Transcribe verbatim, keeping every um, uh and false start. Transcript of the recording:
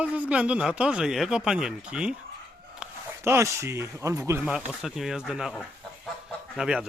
Ze względu na to, że jego panienki Tosi, on w ogóle ma ostatnią jazdę na o, na wiadro.